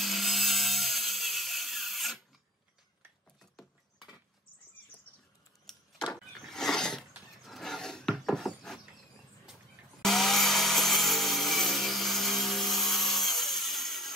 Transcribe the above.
(no speech)